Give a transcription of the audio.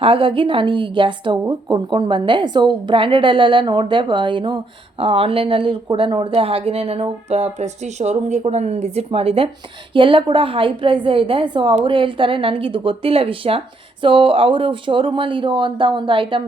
ಹಾಗಾಗಿ ನಾನು ಈ ಗ್ಯಾಸ್ ಸ್ಟೌವು ಕೊಂಡ್ಕೊಂಡು ಬಂದೆ. ಸೊ ಬ್ರ್ಯಾಂಡೆಡಲ್ಲೆಲ್ಲ ನೋಡಿದೆ, ಏನು ಆನ್ಲೈನಲ್ಲಿ ಕೂಡ ನೋಡಿದೆ. ಹಾಗೆಯೇ ನಾನು ಪ್ರೆಸ್ಟೀಜ್ ಶೋರೂಮ್ಗೆ ಕೂಡ ನಾನು ವಿಸಿಟ್ ಮಾಡಿದ್ದೆ. ಎಲ್ಲ ಕೂಡ ಹೈ ಪ್ರೈಸೇ ಇದೆ. ಸೊ ಅವ್ರು ಹೇಳ್ತಾರೆ, ನನಗಿದು ಗೊತ್ತಿಲ್ಲ ವಿಷಯ. ಸೊ ಅವರು ಶೋರೂಮಲ್ಲಿ ಇರೋವಂಥ ಒಂದು ಐಟಮ್.